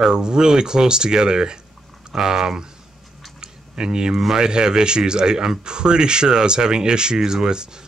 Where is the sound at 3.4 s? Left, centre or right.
Right.